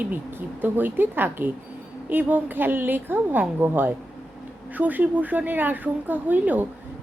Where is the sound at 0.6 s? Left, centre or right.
Right.